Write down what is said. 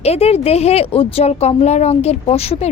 এদের দেহে উজ্জ্বল কমলা রঙের পশমের।